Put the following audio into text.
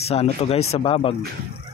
Sa ano to guys, sa Babag.